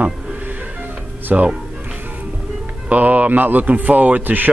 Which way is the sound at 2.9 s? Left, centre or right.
Right.